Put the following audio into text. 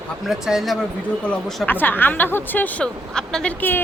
আপনারা চাইলে আবার ভিডিও কল অবশ্যই। আচ্ছা, আমরা হচ্ছে আপনাদেরকে।